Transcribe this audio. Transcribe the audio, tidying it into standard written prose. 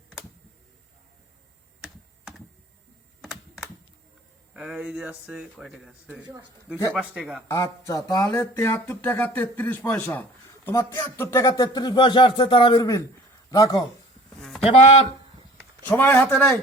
এই যে আছে, কয় টাকা আছে? 205 টাকা। আচ্ছা, তাহলে 73 টাকা 33 পয়সা। তোমার 73 টাকা 33 পয়সা আসছে তারাবির বিল। রাখো। এবার সময় হাতে নেই।